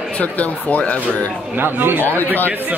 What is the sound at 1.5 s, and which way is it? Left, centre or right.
Speech, right.